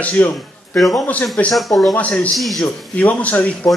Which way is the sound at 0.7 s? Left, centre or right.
Centre.